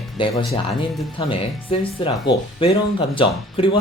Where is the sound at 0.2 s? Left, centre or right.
Centre.